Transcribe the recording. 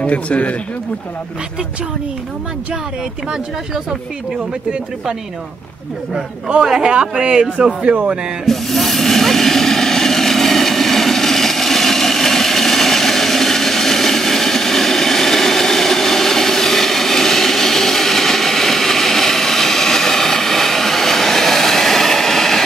Attenzione. Attenzione, non mangiare, ti mangi l'acido solfidrico, metti dentro il panino. Ora che apre il soffione.